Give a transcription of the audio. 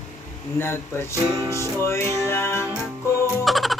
Nagpa-change oil lang ako.